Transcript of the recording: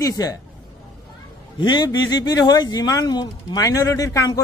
দিছে। সি বিজেপিৰ হৈ যিমান মাইনৰিটিৰ কাম।